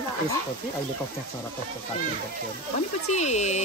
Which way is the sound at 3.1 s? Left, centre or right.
Left.